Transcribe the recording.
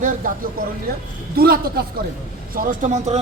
জাতীয়করণ নিয়ে দূরাত্ম কাজ করে। স্বরাষ্ট্র মন্ত্রণালয়।